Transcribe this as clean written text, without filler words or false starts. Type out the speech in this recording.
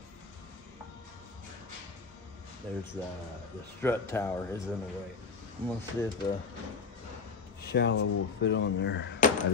There's the strut tower is in the way. I'm gonna see if the shallow will fit on there. I